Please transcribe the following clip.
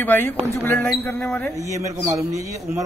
भाई कौन सी blood line करने वाले? ये मेरे को मालूम नहीं है जी। उमर।